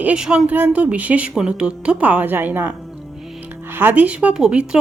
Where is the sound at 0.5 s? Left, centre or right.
Right.